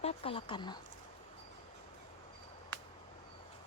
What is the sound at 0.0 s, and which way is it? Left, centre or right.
Speech, centre.